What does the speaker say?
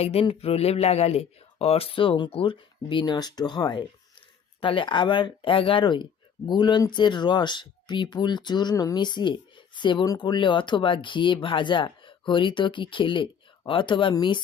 একদিন প্রলেপ লাগালে অর্শ অঙ্কুর বিনষ্ট হয়। তাহলে আবার 11ই গুলঞ্চের রস পিপুল চূর্ণ মিশিয়ে সেবন করলে অথবা ঘিয়ে ভাজা হরিতকি খেলে অথবা।